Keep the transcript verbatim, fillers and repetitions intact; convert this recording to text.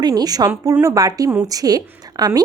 করিনি, সম্পূর্ণ বাটি মুছে আমি।